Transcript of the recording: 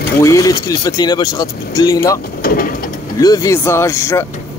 وهي اللي تكلفت لينا باش غتبدل لينا le visage.